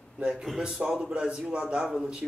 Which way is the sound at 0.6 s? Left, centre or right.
Centre.